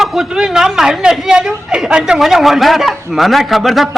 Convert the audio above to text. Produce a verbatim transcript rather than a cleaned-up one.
કૂતરું નામ મારું નથી આવ્યું અને તો મને વળગે છે. મને ખબર છે.